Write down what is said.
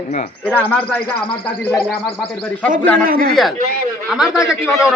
এটা আমার জায়গা, আমার দাদির বাড়ি, আমার বাপের বাড়ি, সবগুলো আমার সিরিয়াল। আমার জায়গা কিভাবে ওরা?